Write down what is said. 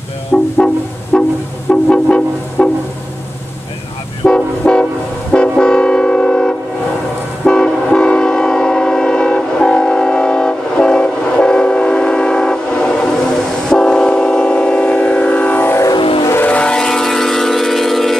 I love you.